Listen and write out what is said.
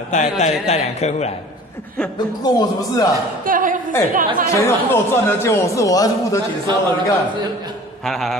带两个客户来。那关我什么事啊？对，还有哎，钱又不是我赚的，结果是我还是负责解说的，你看。好了好了。